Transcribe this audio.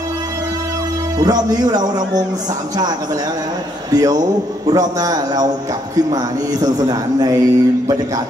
รอบนี้เรารำวงสามชาติกันไปแล้วนะเดี๋ยวรอบหน้าเรากลับขึ้นมานี่สนุกสนานในบรรยากาศ